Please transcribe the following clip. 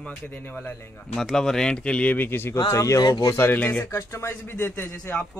के देने वाला लहंगा। मतलब रेंट के लिए भी किसी को चाहिए हो, बहुत सारे लेंगे। कस्टमाइज भी देते हैं, जैसे आपको।